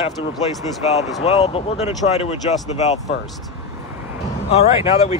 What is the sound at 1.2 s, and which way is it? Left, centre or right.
Speech, left.